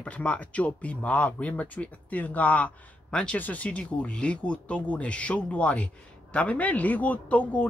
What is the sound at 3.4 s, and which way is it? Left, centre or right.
Speech, left.